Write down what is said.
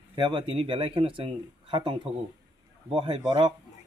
Phiyaba tini belai kheno chwng kha tongthogo. Bo hai borok.